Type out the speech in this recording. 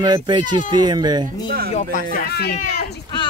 De pechistín, ve. Ni yo pasé así.